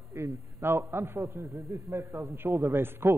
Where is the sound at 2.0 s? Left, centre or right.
Right.